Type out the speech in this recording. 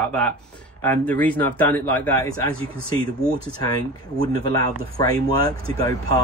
That. And the reason I've done it like that is, as you can see, the water tank wouldn't have allowed the framework to go past.